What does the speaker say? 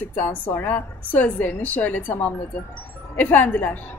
Sonra sözlerini şöyle tamamladı. Efendiler,